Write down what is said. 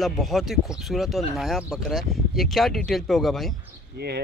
बहुत ही खूबसूरत और नायाब बकरा है। ये क्या डिटेल पे होगा भाई? ये है।